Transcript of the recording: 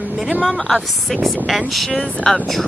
Minimum of 6 inches of